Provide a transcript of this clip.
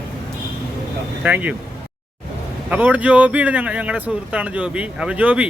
Thank you. അപ്പോൾ ഇവിടെ ജോബിയാണ്, ഞങ്ങളുടെ സുഹൃത്താണ് ജോബി. അപ്പോൾ ജോബി,